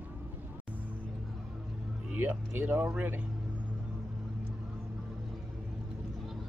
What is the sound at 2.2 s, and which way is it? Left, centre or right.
Speech, right.